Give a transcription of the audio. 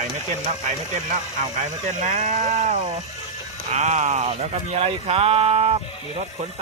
ก่ไม่เต้นแล้วไก่ไม่เต้นแล้วอ้าวไก่ไม่เต้นแล้ว อ้าวแล้วก็มีอะไรครับ มีรถขน